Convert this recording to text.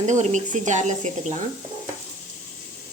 வந்து ஒரு மிக்சி ஜாரில் சேர்த்துக்கலாம்.